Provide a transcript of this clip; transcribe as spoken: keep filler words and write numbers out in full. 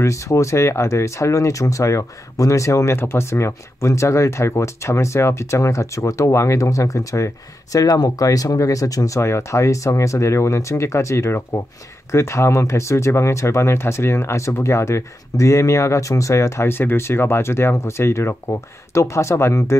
골호세의 아들 살룬이 중수하여 문을 세우며 덮었으며 문짝을 달고 자물쇠와 빗장을 갖추고 또 왕의 동산 근처에 셀라 못가의 성벽에서 중수하여 다윗성에서 내려오는 층계까지 이르렀고 그 다음은 벳술 지방의 절반을 다스리는 아스북의 아들 느헤미야가 중수하여 다윗의 묘실과 마주대한 곳에 이르렀고 또 파서 만든.